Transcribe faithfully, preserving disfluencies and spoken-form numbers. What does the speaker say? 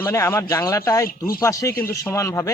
মানে আমার জানলাটায় দুপাশেই কিন্তু সমানভাবে।